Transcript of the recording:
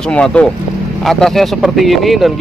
Semua tuh atasnya seperti ini dan.